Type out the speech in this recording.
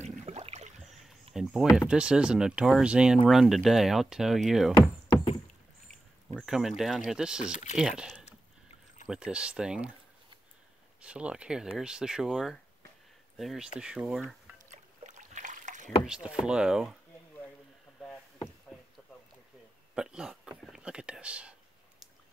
And boy, if this isn't a Tarzan run today, I'll tell you. We're coming down here. This is it with this thing. So look here, there's the shore. There's the shore. Here's the flow. But look, look at this.